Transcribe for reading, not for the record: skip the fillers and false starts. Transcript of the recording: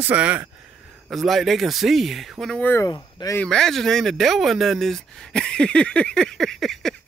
Side. It's like they can see. What in the world? They ain't magic, ain't the devil or nothing.